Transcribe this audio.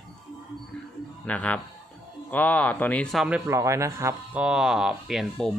นะครับ ก็ตอนนี้ซ่อมเรียบร้อยนะครับ ก็เปลี่ยนปุ่ม